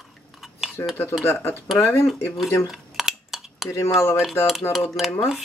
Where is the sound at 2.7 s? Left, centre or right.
Centre.